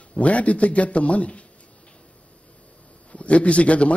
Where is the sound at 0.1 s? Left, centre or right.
Left.